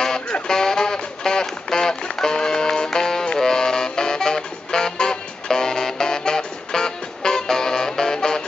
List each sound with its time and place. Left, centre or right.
0.5 s music: centre